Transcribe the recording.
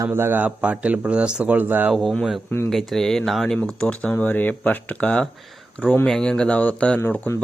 ನಮ್ಮದಾಗ Patil ಬ್ರದರ್ಸ್ಗಳ್ದ home opening ಐತ್ರಿ. ನಾವ್ ನಿಮಗ್ ತೋರ್ಸ್ತೇವ್ ಬರ್ರಿ. ಫಸ್ಟ್ ಕ ರೂಮ್ ಹೆಂಗ್ ಹೆಂಗ್ ಅದಾವ ಅಂತ ನೋಡ್ಕೊಂಡ್.